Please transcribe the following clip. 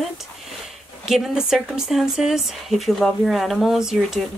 Given the circumstances, if you love your animals, you're